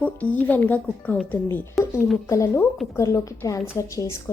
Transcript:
ఈవెన్గా కుక్ అవుతుంది. ఈ ముక్కలను కుక్కర్లోకి ట్రాన్స్ఫర్ చేసుకొని.